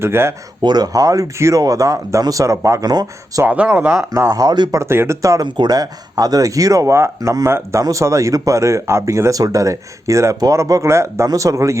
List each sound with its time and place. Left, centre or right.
0.0 s speech: right
0.6 s speech: right
2.8 s speech: right
3.4 s speech: centre
4.3 s speech: right
4.7 s speech: right
5.5 s speech: right
7.2 s speech: right
7.4 s speech: right